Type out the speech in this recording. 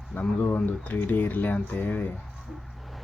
ನಮ್ಮದು ಒಂದು 3D ಇರಲಿ ಅಂತ ಹೇಳಿ.